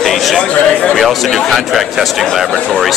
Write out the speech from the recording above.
We also do contract testing laboratory.